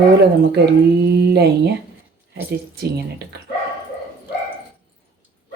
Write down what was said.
നമുക്കെല്ലാം ഇങ്ങനെ അരിച്ചിങ്ങനെ എടുക്കണം.